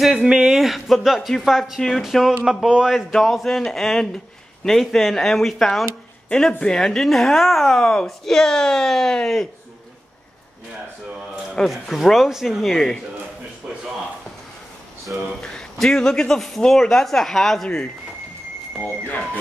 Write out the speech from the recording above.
This is me, FlipDuck252, chilling with my boys, Dalton and Nathan, and we found an abandoned house. Yay! Yeah, so that was gross in here. Finish the place off. So, dude, look at the floor. That's a hazard. Well, yeah.